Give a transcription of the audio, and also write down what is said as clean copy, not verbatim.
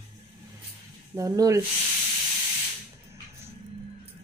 ଧନୁଲ।